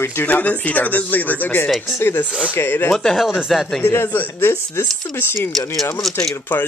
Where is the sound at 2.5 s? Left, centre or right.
Left.